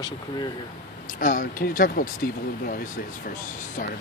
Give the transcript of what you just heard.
Career here. Can you talk about Steve a little bit? Obviously, his first start.